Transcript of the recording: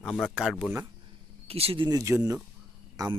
আমরা কাটবো না, কিছুদিনের জন্য।